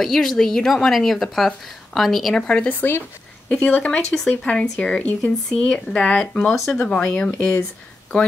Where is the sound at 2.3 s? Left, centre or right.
Centre.